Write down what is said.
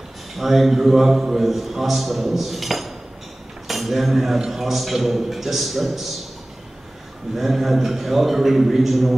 I grew up with hospitals, we then had hospital districts, we then had the Calgary Regional